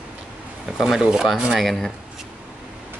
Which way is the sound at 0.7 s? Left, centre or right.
Centre.